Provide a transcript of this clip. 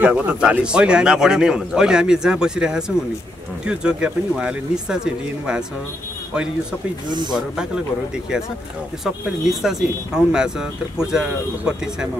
त 40 भन्दा बढी नै हुनुहुन्छ। अहिले हामी जहाँ बसिरहेका छौँ नि त्यो जग्गा पनि उहाँले निस्ता चाहिँ लिनु भएको छ। अहिले यो सबै जुन घरहरू बाक्ला घरहरू देखिएको छ, यो सबैले निस्ता चाहिँ पाउनु भएको छ, तर पूर्जाको प्रतीक्षामा।